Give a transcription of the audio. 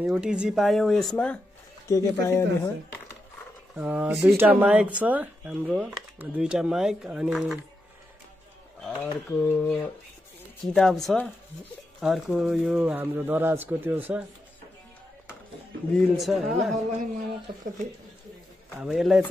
ओटिजी पायौँ। यसमा के के पायौँ देखो। दुईटा माइक छ हाम्रो, दुईटा माइक, अनि अर्को किताब छ, अर्को यो हाम्रो दराजको त्यो छ, बिल छ हैन। अब यसलाई।